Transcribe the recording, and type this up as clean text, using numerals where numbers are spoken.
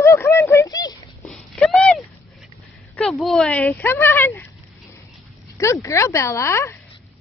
Go, come on, Quincy. Come on. Good boy. Come on. Good girl, Bella.